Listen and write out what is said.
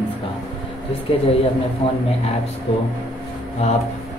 का। तो इसके ज़रिए अपने फ़ोन में ऐप्स को आप।